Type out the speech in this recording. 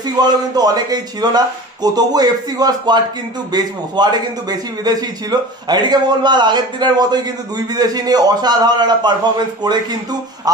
FC গোয়ারও কিন্তু অনেকেই ছিল না, তবু এফসি গোয়ার স্কোয়াড কিন্তু বেশ, স্কোয়াডে কিন্তু বেশি বিদেশি ছিল। আর এদিকে মোহনবাগান আগের দিনের মতোই কিন্তু দুই বিদেশি নিয়ে অসাধারণ একটা পারফরমেন্স করে কিন্তু।